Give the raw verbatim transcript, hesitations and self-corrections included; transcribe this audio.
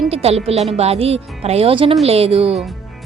ఇంటి తలుపులను బాది ప్రయోజనం లేదు.